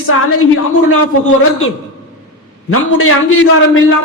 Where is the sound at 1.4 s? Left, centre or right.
Left.